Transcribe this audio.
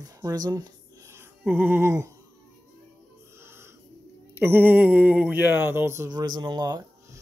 Risen. Ooh. Ooh, yeah, those have risen a lot.